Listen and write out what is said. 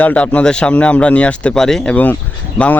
আপনাদের সামনে আমরা নিয়ে আসতে পারি এবং বাংলা।